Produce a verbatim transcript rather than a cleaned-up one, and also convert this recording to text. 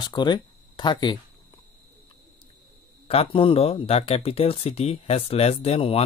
করে থাকে। Kathmandu, the capital city, has less than one.